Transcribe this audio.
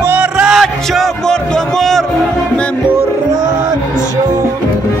Borracho por tu amor, me emborracho.